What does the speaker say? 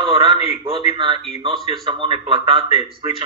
Ranijih godina i nosio sam one plakate sličan.